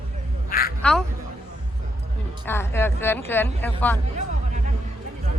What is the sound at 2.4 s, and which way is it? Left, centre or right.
Speech, centre.